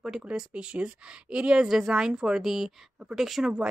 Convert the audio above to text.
Particular species. Area is designed for the protection of